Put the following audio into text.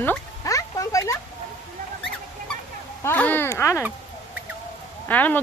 କଣ କହିଲ? ଆଣେ ଆଣେ।